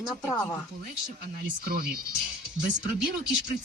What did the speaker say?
Направо. Полегшив аналіз крові. Без пробірок і шприців.